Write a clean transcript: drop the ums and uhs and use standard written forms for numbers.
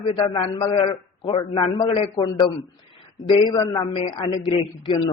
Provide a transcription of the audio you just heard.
നന്മകളെ കൊണ്ടും ദൈവം നമ്മെ അനുഗ്രഹിക്കുന്നു.